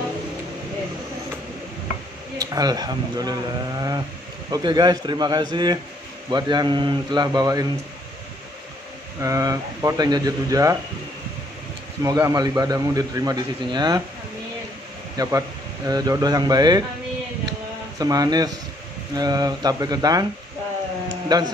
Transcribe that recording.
Alhamdulillah. Oke guys, terima kasih buat yang telah bawain poteng jaje tujaq. Semoga amal ibadahmu diterima di sisinya. Amin. Dapat jodoh yang baik. Amin ya Allah. Semanis tape ketan dan.